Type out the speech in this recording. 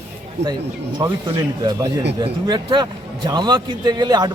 তাই সবই তুলে নিতে হয়, বাজিয়ে নিতে হয়। তুমি একটা জামা কিনতে গেলে 8।